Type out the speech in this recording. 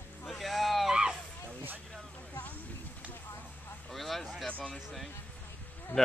Look out! Are we allowed to step on this thing? No.